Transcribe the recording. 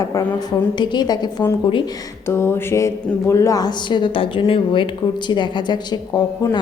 তারপর আমার ফোন থেকেই তাকে ফোন করি, তো সে বলল আসছে, তো তার জন্যই ওয়েট করছি, দেখা যাক সে কখন।